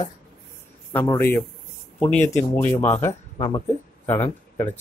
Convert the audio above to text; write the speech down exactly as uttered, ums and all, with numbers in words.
நம்மளுடைய புண்ணியத்தின் மூலியமாக நமக்கு கடன் கிடைச்சி.